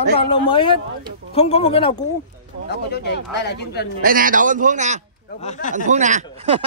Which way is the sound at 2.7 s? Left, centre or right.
Left.